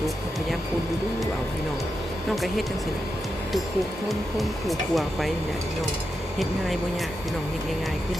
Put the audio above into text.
ก เราพยายามคนดูๆ เอาพี่น้อง น้องก็เฮ็ดจั่งซี้ล่ะ คลุกๆ คนๆ คั่วๆ ไปนี่แหละพี่น้อง เฮ็ดง่ายบ่ยากพี่น้อง เฮ็ดง่ายๆ คือ